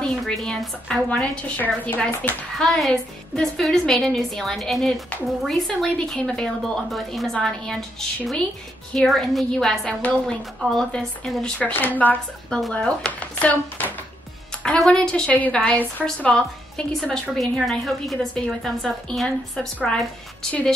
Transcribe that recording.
The ingredients, I wanted to share it with you guys because this food is made in New Zealand and it recently became available on both Amazon and Chewy here in the US. I will link all of this in the description box below. So I wanted to show you guys, first of all, thank you so much for being here, and I hope you give this video a thumbs up and subscribe to this.